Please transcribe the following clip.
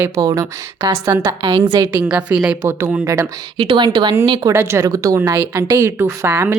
అయిపోవడం, కాస్తంత యాంగ్జైటీగా ఫీల్ అయిపోతూ ఉండడం, ఇటువంటివన్నీ కూడా జరుగుతూ ఉన్నాయి. అంటే ఇటు ఫ్యామిలీ.